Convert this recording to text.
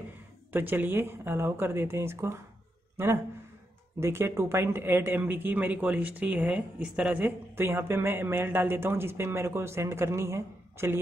तो चलिए अलाउ कर देते हैं इसको, है ना। देखिए 2.8 MB की मेरी कॉल हिस्ट्री है इस तरह से। तो यहाँ पे मैं मेल डाल देता हूँ जिस पे मेरे को सेंड करनी है। चलिए।